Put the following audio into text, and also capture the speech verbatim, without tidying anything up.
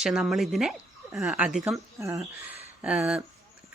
പക്ഷെ നമ്മളിതിനെ അധികം.